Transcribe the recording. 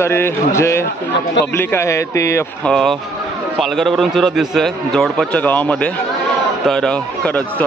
तरी जे पब्लिक आहे ती पालघरवरून सुद्धा दिसते जवळपासच्या गावामध्ये. तर खरंच.